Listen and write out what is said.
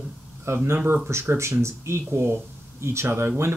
Of number of prescriptions equal each other?